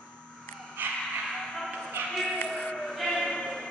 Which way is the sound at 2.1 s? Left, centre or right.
Centre.